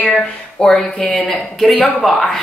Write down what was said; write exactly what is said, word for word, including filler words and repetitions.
Or you can get a yoga ball. I